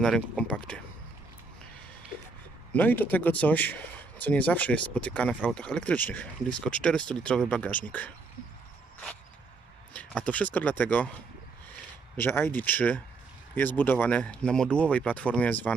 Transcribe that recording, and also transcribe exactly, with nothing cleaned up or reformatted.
Na rynku kompakty. No i do tego coś, co nie zawsze jest spotykane w autach elektrycznych. Blisko czterystolitrowy bagażnik. A to wszystko dlatego, że I D trzy jest budowane na modułowej platformie zwanej